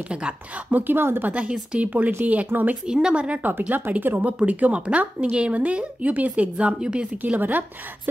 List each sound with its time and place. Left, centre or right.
0.1 s speech: centre
0.7 s speech: right
1.3 s speech: centre
2.9 s speech: centre
3.4 s speech: right; by 7.3 s centre
7.3 s speech: right